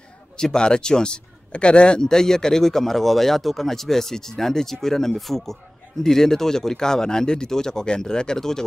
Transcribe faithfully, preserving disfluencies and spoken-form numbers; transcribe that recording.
Chibara chionsi ekere ntaiyo ekere egoika marogoba yatoka ng'a chibesa echi naende chikoirana mifuko, ndi rende togocha korikaba naende ndi togocha kogenderera ekere togocha.